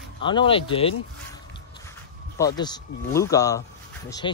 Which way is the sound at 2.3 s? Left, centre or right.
Centre.